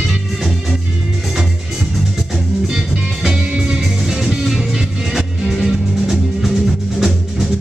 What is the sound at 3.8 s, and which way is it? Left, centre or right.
Music, centre.